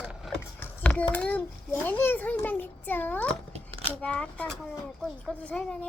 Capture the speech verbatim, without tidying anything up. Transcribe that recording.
지금 얘는 설명했죠? 제가 아까 설명했고 이것도 설명했.